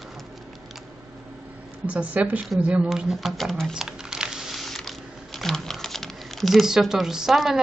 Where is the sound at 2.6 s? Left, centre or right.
Centre.